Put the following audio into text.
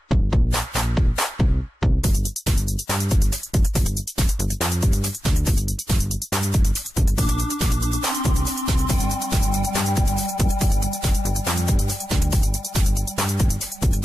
(no speech)